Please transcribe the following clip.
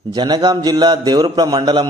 జనగాం జిల్లా దేవరుప్పుల మండలం.